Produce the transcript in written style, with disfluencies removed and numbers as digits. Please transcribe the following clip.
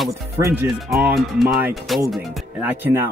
With fringes on my clothing, and I cannot